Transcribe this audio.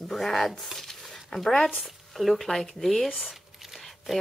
Bradz. And Bradz look like this. They